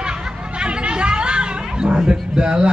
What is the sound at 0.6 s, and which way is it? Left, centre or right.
Chatter, right.